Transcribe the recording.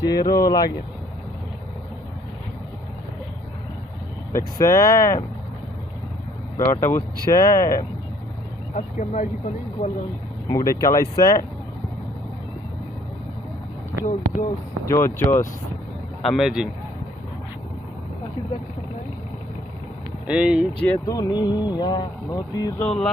চেরো লাগে। দেখছেন ব্যাপারটা, বুঝছেন? আজকে আমরা আইছি কোনে? গোপালগঞ্জ। মুখ ডেকে চালাইছে। জোস জোস। জোস জোস, অ্যামেজিং। পাখির দেখছ নাই। এই যে দুনিয়া নদীর।